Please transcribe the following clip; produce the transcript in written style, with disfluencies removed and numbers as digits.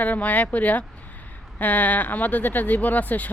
মায়া করিয়া আমাদের যেটা জীবন আছে।